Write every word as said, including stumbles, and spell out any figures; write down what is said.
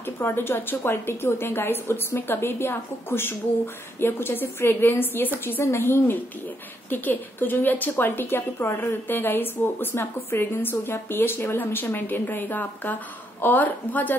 के प्रोडक्ट जो अच्छे क्वालिटी के होते हैं गाइस, उसमें कभी भी आपको खुशबू या कुछ ऐसे फ्रेग्रेंस ये सब चीजें नहीं मिलती है, ठीक है। तो जो भी अच्छे क्वालिटी के आपके प्रोडक्ट रहते हैं गाइस, वो उसमें आपको फ्रेग्रेंस हो गया, P H level हमेशा मेंटेन रहेगा आपका, और बहुत ज्यादा।